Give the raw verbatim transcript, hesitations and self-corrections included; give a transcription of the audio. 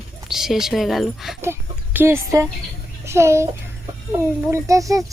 শেষ হয়ে গেল। কি এসছে? সেই বলতেছে।